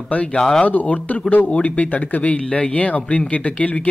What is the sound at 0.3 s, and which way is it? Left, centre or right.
Speech, left.